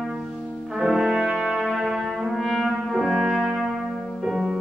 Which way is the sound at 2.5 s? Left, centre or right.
Centre.